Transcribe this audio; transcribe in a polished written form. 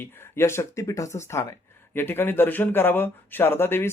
या शक्तिपीठाचं स्थान आहे. या ठिकाणी दर्शन करावं. शारदा देवी.